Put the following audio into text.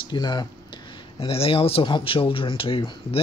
You know, and they also haunt children too.